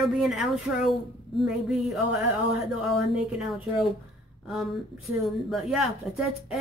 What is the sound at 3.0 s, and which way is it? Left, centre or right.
Speech, centre.